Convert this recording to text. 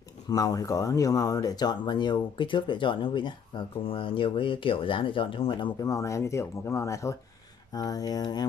Màu thì có nhiều màu để chọn và nhiều kích thước để chọn nha quý vị nhé, và cùng nhiều cái kiểu dáng để chọn chứ không phải là một cái màu này em giới thiệu một cái màu này thôi. Em.